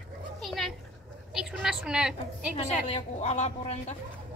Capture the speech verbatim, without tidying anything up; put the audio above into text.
Ei näy. Eikö sun nassu näy? Eikö se? Hänellä joku alapurenta.